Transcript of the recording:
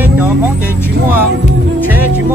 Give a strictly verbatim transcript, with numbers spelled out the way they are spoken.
Cho món chị chỉ mua chế chỉ mua.